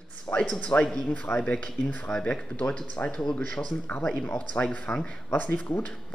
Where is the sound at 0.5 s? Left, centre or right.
Left.